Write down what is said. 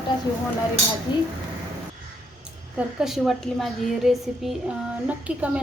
अशी होणारी भाजी. तर कशी वाटली माझी ही रेसिपी नक्की कमेंट.